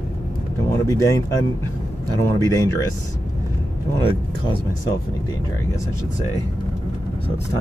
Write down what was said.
Don't want to be I don't want to be dangerous. Don't want to cause myself any danger, I guess I should say. So it's time.